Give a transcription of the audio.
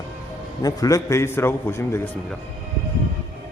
그냥 블랙 베이스라고 보시면 되겠습니다.